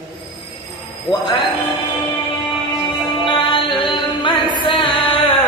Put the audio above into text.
وأن المساجد.